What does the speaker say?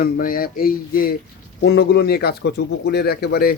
মানে এই যে পণ্যগুলো নিয়ে কাজ করছে উপকূলের একেবারে।